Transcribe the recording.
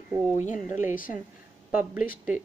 Relation, published.